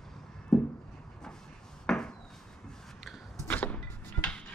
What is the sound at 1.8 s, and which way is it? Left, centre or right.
Wood, centre.